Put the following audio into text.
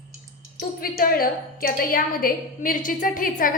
तूप वितळलं की आता यामध्ये मिरचीचा ठेचा.